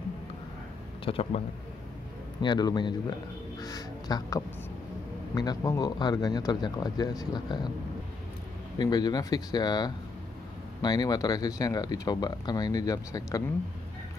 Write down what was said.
Cocok banget. Ini ada lumenya juga. Cakep. Minat monggo, harganya terjangkau aja, silahkan. Pink bezelnya fix ya. Nah, ini water resistnya nggak dicoba karena ini jam second.